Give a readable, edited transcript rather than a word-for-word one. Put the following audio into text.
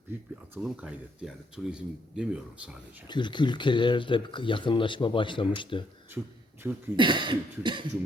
Büyük bir atılım kaydetti. Yani turizm demiyorum sadece. Türk ülkeleri de yakınlaşma başlamıştı. Türk.